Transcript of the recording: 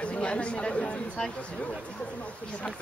Wenn die anderen mir das ja gezeigt hätten. Ich habe